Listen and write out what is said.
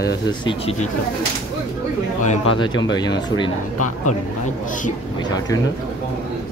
这是 C7 机车，208在江北线的苏林82089微小军的。